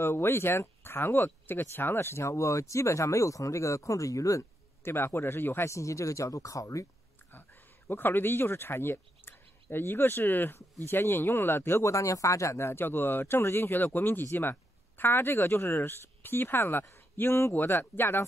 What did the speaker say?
我以前谈过这个墙的事情，我基本上没有从这个控制舆论，对吧？或者是有害信息这个角度考虑啊。我考虑的依旧是产业。一个是以前引用了德国当年发展的叫做政治经济学的国民体系嘛，它这个就是批判了英国的亚当。